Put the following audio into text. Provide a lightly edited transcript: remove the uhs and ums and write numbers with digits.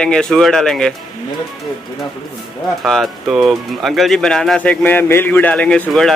Sugar डालेंगे। Milk के बिना थोड़ी बनेगा। हाँ तो अंकल जी बनाना शेक में मिल्क भी डालेंगे, शुगर।